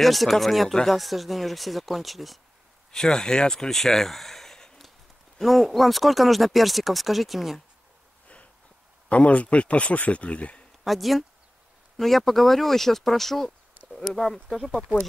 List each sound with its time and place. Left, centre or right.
0.0 s speech: centre
2.9 s speech: centre
5.4 s speech: centre
9.1 s a man's voice: left
10.8 s speech: centre